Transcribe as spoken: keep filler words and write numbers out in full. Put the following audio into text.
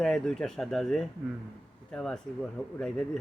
দুইটা সাদা যে এটা বাঁচিব উড়াইতে।